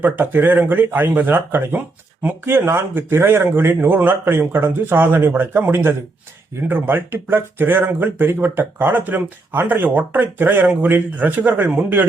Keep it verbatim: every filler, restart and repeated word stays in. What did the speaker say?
மேற்பட்ட திரையரங்குகளில் ஐம்பது நாட்களையும் முக்கிய நான்கு திரையரங்குகளில் நூறு நாட்களையும் கடந்து சாதனை படைக்க முடிந்தது. இன்று மல்டிபிளக்ஸ் திரையரங்குகள் பெருகிவிட்ட காலத்திலும் அன்றைய ஒற்றை திரையரங்குகளில் ரசிகர்கள் முண்டியடி.